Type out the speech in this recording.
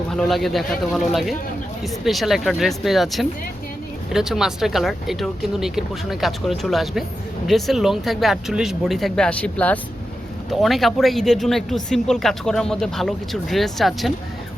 ভালো লাগে, দেখাতে ভালো লাগে। স্পেশাল একটা ড্রেস পেয়ে যাচ্ছেন। এটা হচ্ছে মাস্টার কালার, এটাও কিন্তু নেকের পোষণে কাজ করে চলে আসবে। ড্রেসের লং থাকবে 48, বডি থাকবে 80 প্লাস। তো অনেক আপুরা ঈদের জন্য একটু সিম্পল কাজ করার মধ্যে ভালো কিছু ড্রেস চাচ্ছেন।